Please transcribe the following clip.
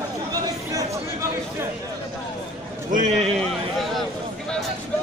Oui.